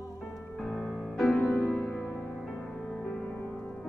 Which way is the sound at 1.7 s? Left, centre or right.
Centre.